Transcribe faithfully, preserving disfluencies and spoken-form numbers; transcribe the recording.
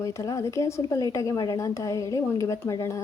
ಹೋಯ್ತಲ್ಲ, ಅದಕ್ಕೆ ಸ್ವಲ್ಪ ಲೇಟಾಗಿ ಮಾಡೋಣ ಅಂತ ಹೇಳಿ ವಾಂಗಿಬಾತ್ ಮಾಡೋಣ.